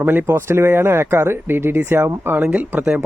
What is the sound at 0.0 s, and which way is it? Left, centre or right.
Speech, right.